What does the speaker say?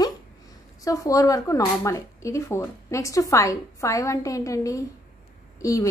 So 4 వరకు నార్మలే, ఇది 4. నెక్స్ట్ 5. 5 అంటే ఏంటండి? ఈ.